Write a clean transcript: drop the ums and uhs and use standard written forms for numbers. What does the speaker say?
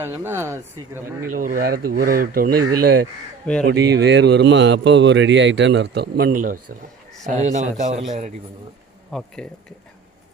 சீக்கிரம் தண்ணியில் ஒரு வாரத்துக்கு ஊற விட்டோம்னா இதில் கொடி வேர் வருமா, அப்போ ரெடி ஆகிட்டான்னு அர்த்தம். மண்ணில் வச்சிடலாம். அது நம்ம கவரில் ரெடி பண்ணுவோம். Okay okay.